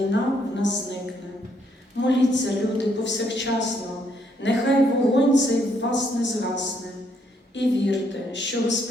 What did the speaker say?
Війна в нас зникне. Моліться, люди, повсякчасно, нехай вогонь цей в вас не згасне. І вірте, що Господь.